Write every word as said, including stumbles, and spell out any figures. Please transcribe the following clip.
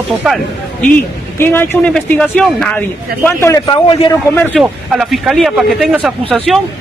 Total. ¿Y quién ha hecho una investigación? Nadie. ¿Cuánto le pagó el diario Comercio a la Fiscalía para que tenga esa acusación?